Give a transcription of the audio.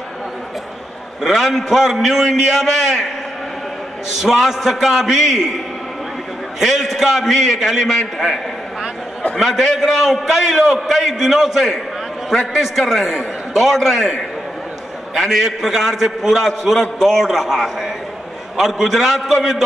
Run for new India में स्वास्थ्य का भी, हेल्थ का भी एक एलिमेंट है। मैं देख रहा हूं कई लोग कई दिनों से प्रैक्टिस कर रहे हैं, दौड़ रहे हैं, यानी एक प्रकार से पूरा सूरत दौड़ रहा है और गुजरात को भी।